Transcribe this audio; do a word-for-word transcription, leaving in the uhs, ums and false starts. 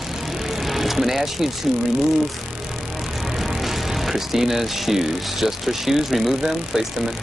I'm going to ask you to remove Christina's shoes. Just her shoes, remove them, place them in.